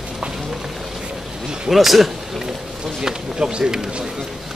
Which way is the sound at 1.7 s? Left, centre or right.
Centre.